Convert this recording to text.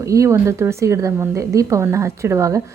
ಈ ಒಂದು ತುಳಸಿ ಗಿಡದ ಮುಂದೆ ದೀಪವನ್ನು ಹಚ್ಚಿಡುವಾಗ.